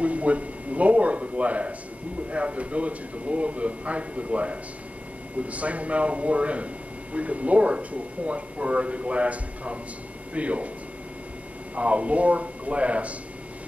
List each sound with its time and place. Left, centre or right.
0.0 s speech: right
11.7 s speech: right